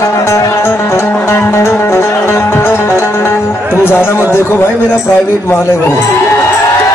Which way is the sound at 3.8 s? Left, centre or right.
Left.